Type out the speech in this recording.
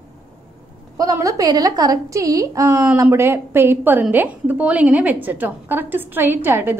അപ്പോൾ നമ്മൾ പേരെല്ലാം കറക്റ്റ് ഈ നമ്മുടെ പേപ്പറിന്റെ ഇതുപോലെ ഇങ്ങനെ വെച്ചിട്ടോ, കറക്റ്റ് സ്ട്രെയിറ്റ് ആയിട്ട്.